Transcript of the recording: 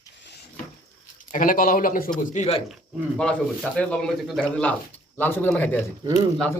এখানে কলা হলো আপনার সবুজ, কি ভাই? কলা সবুজ, সাথে লবণ মরিচ একটু দেখা যায় লাল লাল সবুজ আমরা খাইতে আছি। লাল।